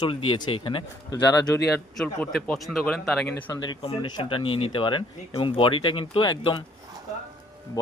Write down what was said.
দিয়েছে এখানে। তো যারা জরি আঁচল পরতে পছন্দ করেন তারা কিন্তু সুন্দর কম্বিনেশনটা নিয়ে নিতে পারেন। এবং বডিটা কিন্তু একদম।